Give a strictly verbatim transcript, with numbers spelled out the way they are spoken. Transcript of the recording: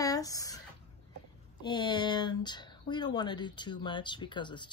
And we don't want to do too much because it's